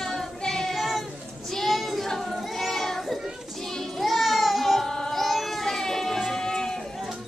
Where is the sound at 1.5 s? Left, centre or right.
Centre.